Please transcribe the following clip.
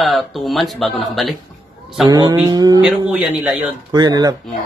2 months bago nakabalik. Isang OB. Pero kuya nila yon. Kuya nila.